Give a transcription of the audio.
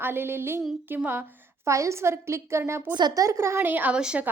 आलेले लिंक किंवा फाईल्सवर क्लिक करण्यापूर्वी सतर्क राहणे आवश्यक.